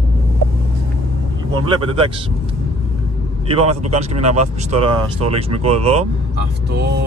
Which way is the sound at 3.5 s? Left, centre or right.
Centre.